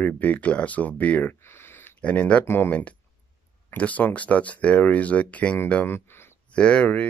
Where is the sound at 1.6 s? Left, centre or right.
Left.